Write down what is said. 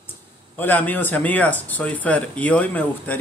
Hola amigos y amigas, soy Fer y hoy me gustaría